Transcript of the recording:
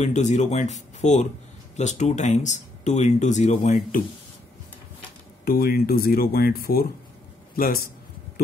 Into 0.4 plus 2 times 2 into 0.2, 2 into 0.4 plus 2.